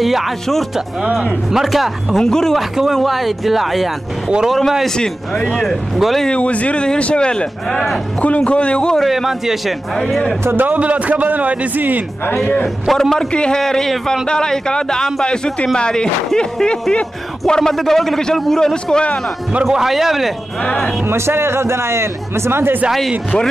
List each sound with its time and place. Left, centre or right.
0.0 s speech: centre
2.2 s a man's voice: centre
2.5 s a man's voice: centre
5.9 s speech: centre
6.2 s a man's voice: left
8.9 s speech: centre
9.9 s a man's voice: centre
10.4 s a man's voice: right
10.7 s a man's voice: right
12.8 s speech: centre
13.3 s a man's voice: centre
13.6 s a man's voice: centre
19.6 s speech: centre
21.1 s speech: right